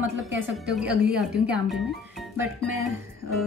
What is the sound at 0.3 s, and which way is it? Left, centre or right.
Speech, right.